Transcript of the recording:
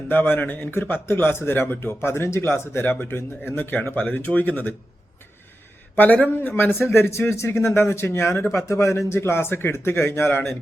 എന്താവാനാണ്, എനിക്കൊരു 10 ക്ലാസ് തരാൻ പറ്റുമോ, 15 ക്ലാസ് തരാൻ പറ്റുമോ എന്നൊക്കെയാണ് പലരും ചോദിക്കുന്നത്. പലരും മനസ്സിൽ ധരിച്ചു വെച്ചിരിക്കുന്നത് എന്താണെന്ന് വെച്ചാൽ, ഞാനൊരു 10-15 ക്ലാസ് ഒക്കെ എടുത്തു കഴിഞ്ഞാലാണ്.